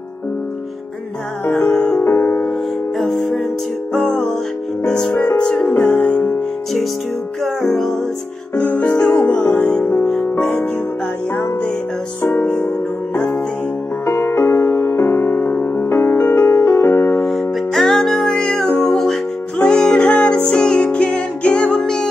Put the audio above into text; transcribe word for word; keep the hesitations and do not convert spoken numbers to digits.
And now, a friend to all is friend to none. Chase two girls, lose the one. When you are young, they assume you know nothing. But I know you, playing hide and seek, can't give me.